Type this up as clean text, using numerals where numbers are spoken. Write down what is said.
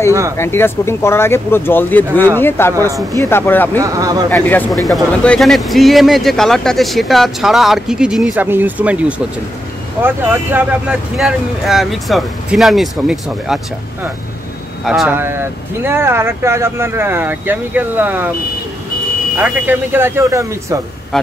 এই অ্যান্টিরাস্ট কোটিং করার আগে পুরো জল দিয়ে ধুয়ে নিয়ে তারপরে শুকিয়ে তারপরে আপনি অ্যান্টিরাস্ট কোটিংটা করবেন। তো এখানে 3M এর যে কালারটা আছে সেটা ছাড়া আর কি কি জিনিস আপনি ইনস্ট্রুমেন্ট ইউজ করছেন? হবে আপনার থিনার মিক্স হবে। থিনার মিক্স হবে, আচ্ছা। হ্যাঁ। আচ্ছা, থিনার আর একটা আছে আপনার কেমিক্যাল, আর একটা কেমিক্যাল আছে, ওটা মিক্স হবে।